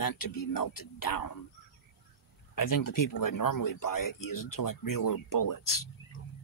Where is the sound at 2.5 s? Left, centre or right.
Left.